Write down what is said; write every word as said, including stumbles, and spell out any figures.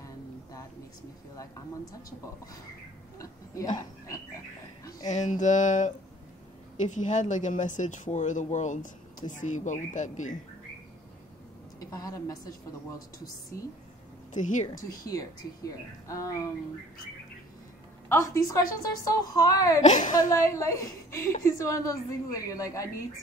And that makes me feel like I'm untouchable. Yeah. And uh, if you had like a message for the world to see, what would that be? If I had a message for the world to see, To hear. To hear, to hear. Um, oh, these questions are so hard because I like it's one of those things where you're like, I need.